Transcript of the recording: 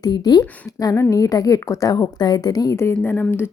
ತೀಡಿ ನಾನು ನೀಟಾಗಿ ಇಟ್ಕೋತಾ ಹೋಗ್ತಾ ಇದ್ದೇನೆ. ಇದರಿಂದ ನಮ್ಮದು.